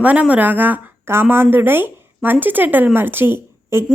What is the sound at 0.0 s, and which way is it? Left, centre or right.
Speech, right.